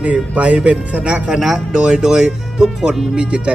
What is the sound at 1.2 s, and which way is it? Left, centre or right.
Speech, centre.